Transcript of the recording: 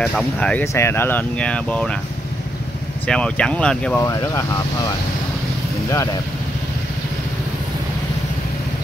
Tổng thể cái xe đã lên bô nè, xe màu trắng lên cái bô này rất là hợp các bạn, nhìn rất là đẹp.